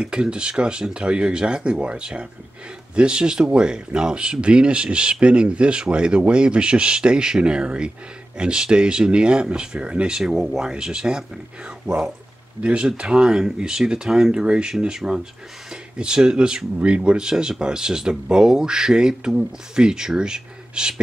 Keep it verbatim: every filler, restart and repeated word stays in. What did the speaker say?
Can discuss and tell you exactly why it's happening. This is the wave. Now, Venus is spinning this way. The wave is just stationary and stays in the atmosphere. And they say, well, why is this happening? Well, there's a time. You see the time duration this runs? It says, let's read what it says about it. It says the bow-shaped features